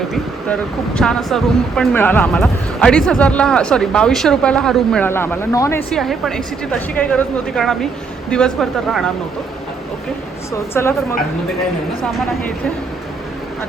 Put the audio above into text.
होती. तर खूप छान असा रूम पण मिळाला आम्हाला. 2500ला हा, सॉरी, 2200 रुपयाला हा रूम मिळाला आम्हाला. नॉन AC आहे, पण ACची तशी काही गरज नव्हती, कारण आम्ही दिवसभर तर राहणार नव्हतो. ओके, सो चला तर मग. आतमध्ये काही नाही ना? सामान आहे इथे.